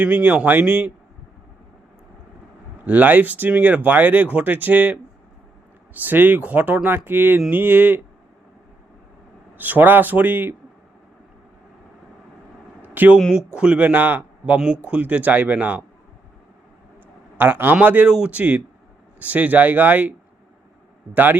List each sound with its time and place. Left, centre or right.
0.0 s speech: right
2.8 s speech: right
9.6 s speech: right
12.8 s a sound: right
13.3 s speech: centre
17.3 s speech: right